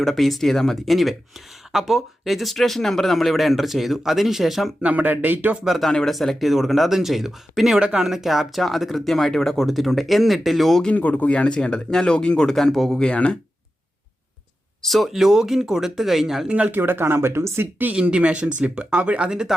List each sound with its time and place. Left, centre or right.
0.0 s speech: centre
4.8 s speech: right
5.6 s speech: centre
7.8 s speech: centre
8.0 s speech: centre
10.9 s speech: left; by 13.0 s centre
13.0 s speech: left
14.8 s speech: centre
16.6 s speech: right
18.0 s speech: right